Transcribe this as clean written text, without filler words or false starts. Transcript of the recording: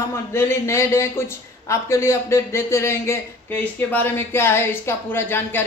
हम डेली नए नए कुछ आपके लिए अपडेट देते रहेंगे कि इसके बारे में क्या है, इसका पूरा जानकारी।